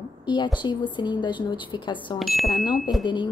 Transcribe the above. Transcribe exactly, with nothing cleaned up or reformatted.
e ativa o sininho das notificações para não perder nenhum.